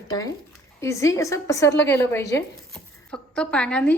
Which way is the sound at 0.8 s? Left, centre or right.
Centre.